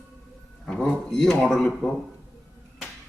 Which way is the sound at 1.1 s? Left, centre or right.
Centre.